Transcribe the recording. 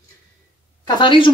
Καθαρίζουμε.